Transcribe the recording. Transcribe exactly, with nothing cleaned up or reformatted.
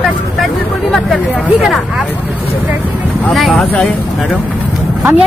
Touch touch बिल्कुल भी मत कर देना, ठीक है ना? आप कहाँ से आए मैडम? हम।